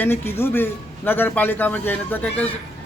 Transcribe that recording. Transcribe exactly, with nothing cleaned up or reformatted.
એને કીધું બી નગરપાલિકામાં જઈને તો કે.